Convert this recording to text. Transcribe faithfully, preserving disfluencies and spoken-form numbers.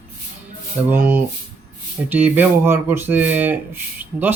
এবং এটি ব্যবহার করছে দশ।